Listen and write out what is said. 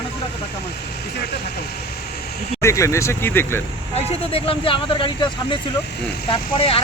ধাক্কা মারছে, পিছনে একটা ধাক্কা মারছে। দেখলেন এসে কি দেখলেন? এসে তো দেখলাম যে আমাদের গাড়িটা সামনে ছিল, তারপরে।